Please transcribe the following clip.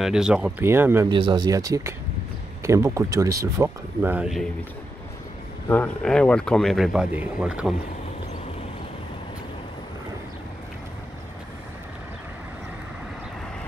Les Européens, même les Asiatiques. كاين beaucoup touristes الفوق ما جاي. Welcome everybody, welcome.